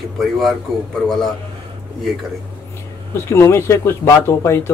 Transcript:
परिवार को ऊपर वाला ये करे। उसकी मम्मी से कुछ बात हो पाई तो?